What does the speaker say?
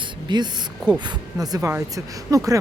Біскоф називається. Ну, крем.